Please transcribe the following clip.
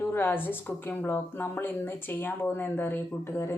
Raji's cooking blog. നമ്മൾ ഇന്ന് ചെയ്യാൻ പോകുന്ന എന്താ അറിയുക കൂട്ടുകാരെ?